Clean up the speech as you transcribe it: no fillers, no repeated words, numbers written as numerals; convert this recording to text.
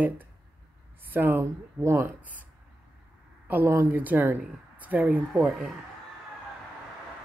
Some wants along your journey. It's very important.